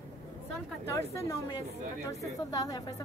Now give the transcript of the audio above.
Son 14 nombres, 14 soldados de la Fuerza.